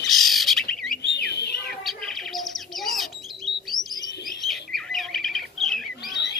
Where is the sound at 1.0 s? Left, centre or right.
Left.